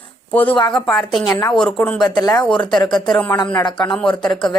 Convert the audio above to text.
பொதுவாக பார்த்தீங்கன்னா ஒரு குடும்பத்தில் ஒருத்தருக்கு திருமணம் நடக்கணும், ஒருத்தருக்கு